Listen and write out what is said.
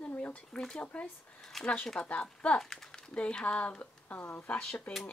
Than retail price. I'm not sure about that, but they have fast shipping.